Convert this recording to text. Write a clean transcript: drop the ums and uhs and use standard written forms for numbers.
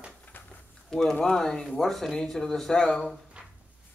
Who am I? What's the nature of the self?